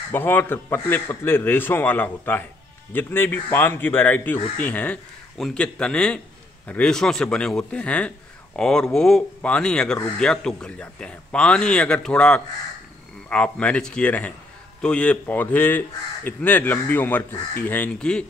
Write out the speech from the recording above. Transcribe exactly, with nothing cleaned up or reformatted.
बहुत पतले पतले रेशों वाला होता है। जितने भी पाम की वैरायटी होती हैं उनके तने रेशों से बने होते हैं और वो पानी अगर रुक गया तो गल जाते हैं। पानी अगर थोड़ा आप मैनेज किए रहें तो ये पौधे इतने लंबी उम्र की होती है इनकी।